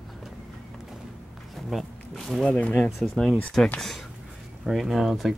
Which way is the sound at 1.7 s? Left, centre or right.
Centre.